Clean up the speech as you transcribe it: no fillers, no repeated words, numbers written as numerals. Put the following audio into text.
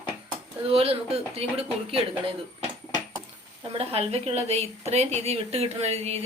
അതുപോലെ നമുക്ക് ഇത്തിരി കൂടി കുറുക്കി എടുക്കണം. ഇത് നമ്മുടെ ഹൽവയ്ക്കുള്ളത് ഇത്രയും രീതി വിട്ട് കിട്ടുന്ന രീതി.